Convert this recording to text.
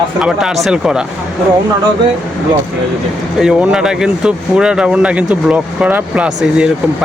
আবার টার্সেল করা। পুরো ওড়নাটা হবে ব্লক। এই যে ওড়নাটা কিন্তু পুরোটা ওড়না কিন্তু ব্লক করা, প্লাস এই যে এরকম।